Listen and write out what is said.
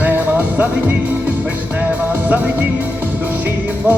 Вишнева заметіль, вишнева заметіль, душі.